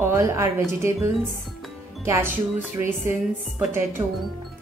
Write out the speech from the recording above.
All our vegetables, cashews, raisins, potato.